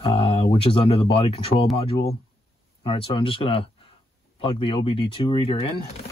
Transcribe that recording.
which is under the body control module. All right, so I'm just gonna plug the OBD2 reader in.